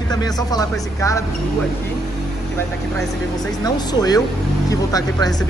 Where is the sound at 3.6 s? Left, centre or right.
Centre.